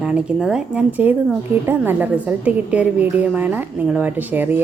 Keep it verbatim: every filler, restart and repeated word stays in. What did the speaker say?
കാണിക്കുന്നത്. ഞാൻ ചെയ്ത് നോക്കിയിട്ട് നല്ല റിസൾട്ട് കിട്ടിയൊരു വീഡിയോയുമാണ് നിങ്ങളുമായിട്ട് ഷെയർ ചെയ്യുക.